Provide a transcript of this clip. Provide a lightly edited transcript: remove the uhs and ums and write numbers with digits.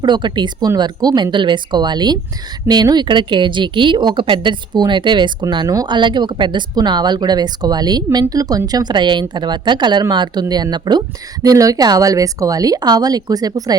ఇప్పుడు ఒక tea spoon వరకు మెంతులు వేసుకోవాలి. నేను ఇక్కడ కేజీకి ఒక పెద్ద స్పూన్ అయితే వేసుకున్నాను. అలాగే ఒక పెద్ద స్పూన్ ఆవాలు కూడా వేసుకోవాలి. మెంతులు కొంచెం ఫ్రై అయిన తర్వాత కలర్ మారుతుంది అన్నప్పుడు దీనిలోకి ఆవాలు వేసుకోవాలి. ఆవాలు ఎక్కువసేపు ఫ్రై